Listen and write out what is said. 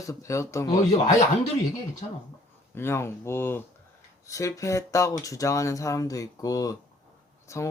배웠던 것 같아요. 이제 아예 아는 대로 얘기해, 괜찮아. 그냥 뭐 실패했다고 주장하는 사람도 있고.